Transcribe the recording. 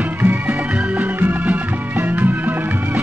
(no speech)